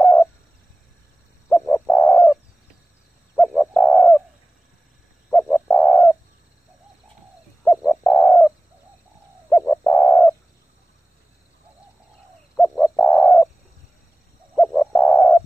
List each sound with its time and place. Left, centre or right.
0.0 s a sound: centre
1.5 s bird: centre
3.3 s bird: centre
5.3 s bird: centre
7.6 s bird: centre
12.5 s bird: centre
14.5 s bird: centre